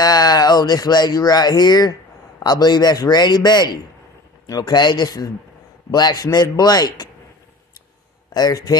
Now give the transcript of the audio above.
Oh, this lady right here. I believe that's Ready Betty. Okay, this is Blacksmith Blake. There's